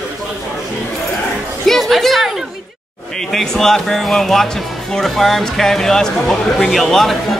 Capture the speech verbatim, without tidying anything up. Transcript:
Yes, we do. Hey, thanks a lot for everyone watching from Florida Firearms Academy to us. We hope to bring you a lot of cool